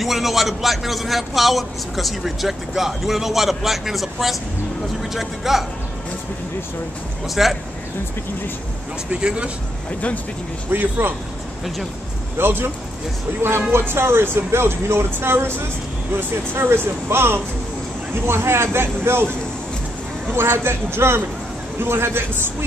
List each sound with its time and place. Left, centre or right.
0.0 s a man's voice: centre
7.2 s a man's voice: centre
9.1 s speech: right
9.8 s speech: left
10.7 s speech: right
12.4 s speech: right
20.3 s speech: right